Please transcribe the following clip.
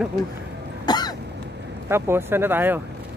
Tapos, saan na tayo?